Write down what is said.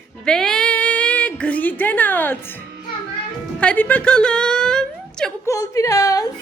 Ve griden at. Tamam. Hadi bakalım. Çabuk ol biraz.